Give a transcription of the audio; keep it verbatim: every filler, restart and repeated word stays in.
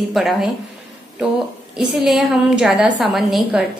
पड़ा है, तो इसीलिए हम ज़्यादा सामान नहीं करते।